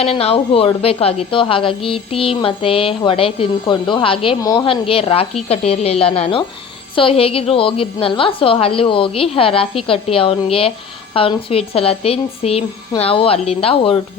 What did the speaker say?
ನಾವು ಹೊರಡಬೇಕಾಗಿತ್ತು. ಹಾಗಾಗಿ ಟೀ ಮತ್ತು ವಡೆ ತಿಂದ್ಕೊಂಡು, ಹಾಗೆ ಮೋಹನ್ಗೆ ರಾಖಿ ಕಟ್ಟಿರಲಿಲ್ಲ ನಾನು. ಸೊ ಹೇಗಿದ್ರು ಹೋಗಿದ್ನಲ್ವ, ಸೊ ಅಲ್ಲಿ ಹೋಗಿ ರಾಖಿ ಕಟ್ಟಿ ಅವನಿಗೆ ಸ್ವೀಟ್ಸ್ ಎಲ್ಲ ತಿನ್ನಿಸಿ ನಾವು ಅಲ್ಲಿಂದ ಹೊರಟ್ವಿ.